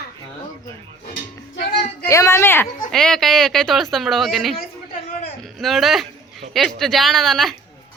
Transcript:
ಏ ಮಾಮಿ, ಏ ಕೈ ಕೈ ತೊಳಸ್ತಾಂಬಿಡ ಹೋಗನಿ. ನೋಡು ಎಷ್ಟು ಜಾಣದಾನ.